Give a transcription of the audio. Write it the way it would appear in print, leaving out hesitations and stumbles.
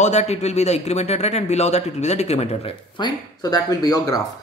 That it will be the incremented rate and below that it will be the decremented rate. Fine. So that will be your graph.